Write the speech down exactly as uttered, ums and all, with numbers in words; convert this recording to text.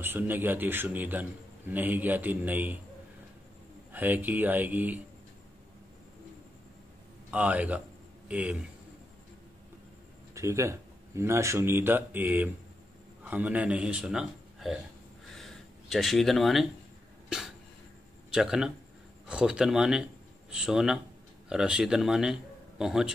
सुनने की आती शुनीदन, नहीं की आती नई, है की आएगी आएगा एम, ठीक है। न शुनीदा एम, हमने नहीं सुना है। चशीदन माने चखना, खुफ्तन माने सोना, रसीदन माने पहुँच।